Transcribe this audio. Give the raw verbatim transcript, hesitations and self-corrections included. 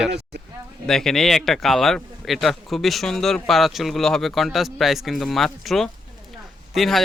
দেখেন এই একটা কালার, এটা খুবই সুন্দর, পাড়াচলগুলো হবে কন্ট্রাস্ট, প্রাইস কিন্তু মাত্র তিন হাজার।